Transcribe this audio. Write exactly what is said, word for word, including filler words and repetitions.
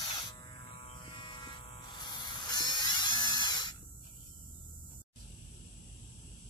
(no speech)